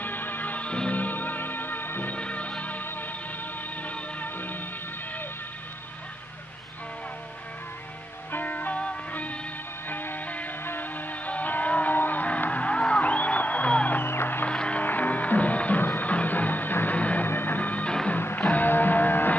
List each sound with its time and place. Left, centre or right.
0.0 s music: left
0.7 s music: left
2.1 s music: left
8.3 s music: left
9.8 s music: left
14.0 s music: left
14.4 s music: left
14.8 s music: left
17.3 s music: left